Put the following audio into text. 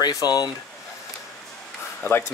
Spray foamed. I'd like to